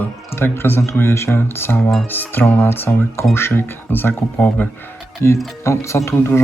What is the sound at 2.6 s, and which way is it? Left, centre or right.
Speech, left.